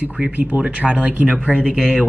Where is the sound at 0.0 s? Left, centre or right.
Right.